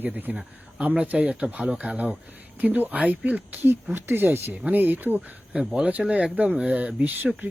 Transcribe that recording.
দেখি না। আমরা চাই একটা ভালো খেলা হোক, কিন্তু আইপিএল কি করতে চাইছে, মানে এ তো বলা চলে একদম বিশ্ব।